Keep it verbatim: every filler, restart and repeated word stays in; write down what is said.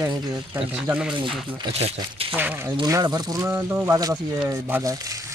जनावर नेतात ना. अच्छा अच्छा. हो, आणि उन्हाळाभर पूर्ण तो भागात अशी भाग आहे.